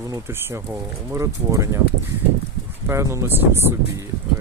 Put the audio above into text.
Внутрішнього умиротворення, впевненості в собі.